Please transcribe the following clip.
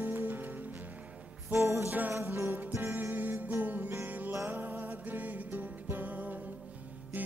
Forjar no trigo o milagre do pão.